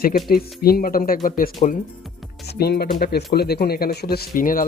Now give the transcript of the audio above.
সেক্ষেত্রে স্পিন বাটনটা একবার প্রেস করলেন। স্পিন বাটনটা প্রেস করলে দেখুন এখানে শুধু স্পিনের।